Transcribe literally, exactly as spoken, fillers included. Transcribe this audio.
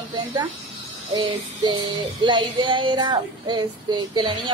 Contenta. Este, la idea era este, que la niña